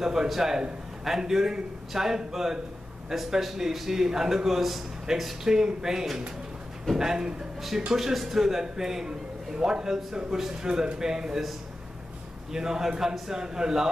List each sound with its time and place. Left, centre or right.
0.0 s a man's voice: centre
12.5 s a man's voice: centre